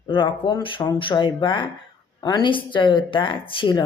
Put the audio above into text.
রকম সংশয় বা অনিশ্চয়তা ছিল।